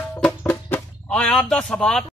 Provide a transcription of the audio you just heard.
آ آپدا Sabha.